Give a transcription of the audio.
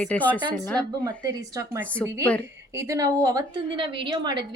Cotton slub ಮತ್ತೆ restock ಮಾಡ್ಸಿದೀವಿ. ಇದು ನಾವು ಅವತ್ತಿನ ದಿನ ವಿಡಿಯೋ ಮಾಡಿದ್ವಿ.